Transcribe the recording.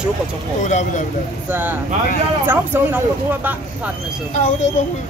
Kɔtɔkɔ. Oh, dabi, dabi, dabi. Saa. Nti I hope sɛ mo na mobɛba park no so. Ah, wode wobɛhu.